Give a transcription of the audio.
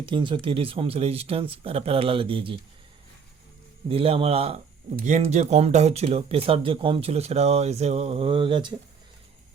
330 Ohm's resistance প্যারালালে দিয়েছি। দিলে আমার গেন যে কমটা হচ্ছিলো, প্রেসার যে কম ছিল সেটাও এসে হয়ে গেছে।